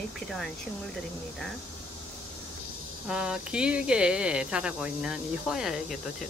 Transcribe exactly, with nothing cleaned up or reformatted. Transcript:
필요한 식물들입니다. 어, 길게 자라고 있는 이 호야에게도 제가